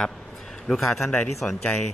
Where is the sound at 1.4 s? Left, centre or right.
Centre.